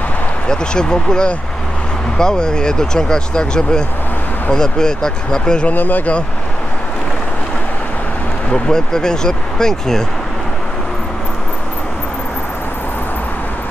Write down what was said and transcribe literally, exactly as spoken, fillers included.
Ja to się w ogóle bałem je dociągać tak, żeby one były tak naprężone mega, bo byłem pewien, że pęknie.